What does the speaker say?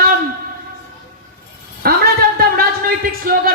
আমরা জানতাম রাজনৈতিক স্লোগান।